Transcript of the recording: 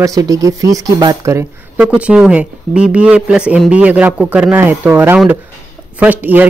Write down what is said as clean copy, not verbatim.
University की fees की बात करें तो कुछ यूँ है, BBA plus MBA अगर आपको करना है तो around first year.